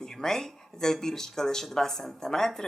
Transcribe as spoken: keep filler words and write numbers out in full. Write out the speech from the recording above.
Пігмей, завбільшки лише два сантиметри.